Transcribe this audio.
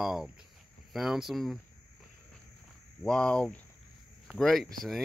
Found some wild grapes and